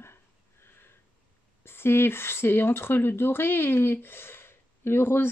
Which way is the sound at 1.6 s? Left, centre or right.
Left.